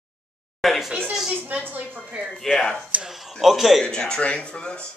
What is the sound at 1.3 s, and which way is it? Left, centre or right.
Speech, right.